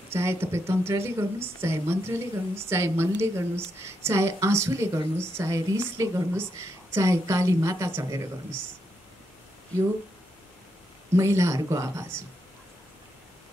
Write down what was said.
चाहे तपाईँ तन्त्रले गर्नुहोस्, चाहे मन्त्रले गर्नुहोस्, चाहे मनले गर्नुहोस्, चाहे आँसुले गर्नुहोस्, चाहे रिसले गर्नुहोस्, चाहे काली माता चढेर गर्नुहोस्, यो महिलाहरूको आवाज हो।